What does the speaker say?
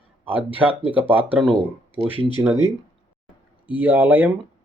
ఆధ్యాత్మిక పాత్రను పోషించినది. ఈ ఆలయం.